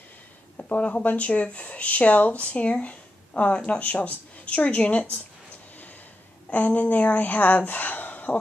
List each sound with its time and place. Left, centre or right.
0.6 s speech: left
6.5 s speech: left